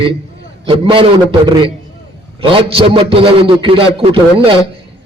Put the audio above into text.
ಅಭಿಮಾನವನ್ನು ಪಡ್ರಿ. ರಾಜ್ಯ ಮಟ್ಟದ ಒಂದು ಕ್ರೀಡಾಕೂಟವನ್ನ.